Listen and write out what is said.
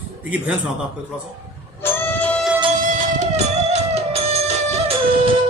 देखिए भजन सुनाता हूँ आपको थोड़ा सा।